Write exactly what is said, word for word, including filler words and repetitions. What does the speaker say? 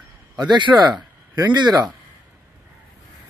ಅಧ್ಯಕ್ಷರ, ಹೆಂಗಿದ್ದೀರಾ?